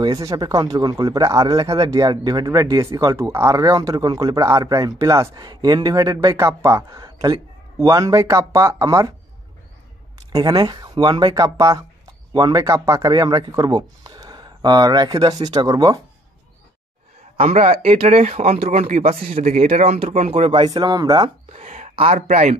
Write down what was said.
S এর সাপেক্ষে অন্তরীকরণ করলে পরে আর এ লেখা যায় dr divided by ds equal to r এ অন্তরীকরণ করলে পরে r prime plus N divided by kappa। তাহলে one by kappa, আমার এখানে one by kappa আকারে আমরা কি করব, রেখে দেওয়ার চেষ্টা করব। আমরা এটারে অন্তর্করণ কি পাচ্ছি সেটা দেখি। এটারে অন্তর্করণ করে পাইছিলাম আমরা আর প্রাইম।